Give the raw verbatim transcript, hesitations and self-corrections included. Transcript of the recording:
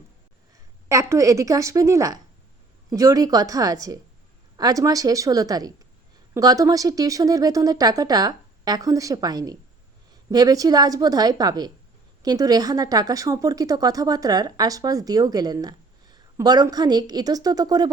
একটু এদিকে আসবে নীলা? জরুরি কথা আছে। আজ মাসে ষোলো তারিখ। গত মাসে টিউশনের বেতনের টাকাটা এখনও সে পায়নি। ভেবেছিল আজ বোধহয় পাবে, কিন্তু রেহানা টাকা সম্পর্কিত কথাবার্তার আশপাশ দিয়েও গেলেন না, বরং খানিক ইতস্তত করে।